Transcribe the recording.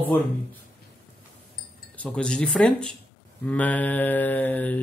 Mito. São coisas diferentes, mas.